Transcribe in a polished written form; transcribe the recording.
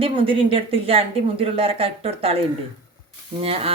മുന്തിരി എന്റെ അടുത്തില്ല. അണ്ടി മുന്തിരി ഉള്ളവരൊക്കെ ഇട്ടുകൊടുത്താളുണ്ട്. പിന്നെ.